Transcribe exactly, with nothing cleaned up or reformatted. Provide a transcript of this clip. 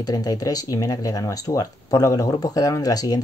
treinta y tres y Merak le ganó a Stuart, por lo que los grupos quedaron de la siguiente.